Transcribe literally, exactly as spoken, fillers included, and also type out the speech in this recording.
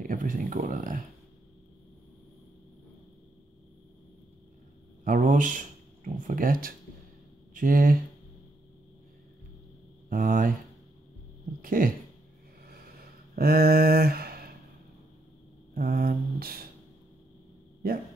Everything go to there. Arrows, don't forget. J, I, K. Uh, and yeah.